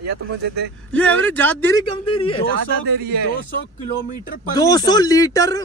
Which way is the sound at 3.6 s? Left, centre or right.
Left.